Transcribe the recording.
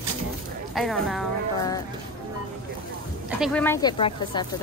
I don't know, but I think we might get breakfast after.